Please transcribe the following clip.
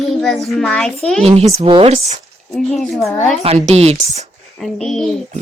He was mighty in his words in his words and deeds. And deeds.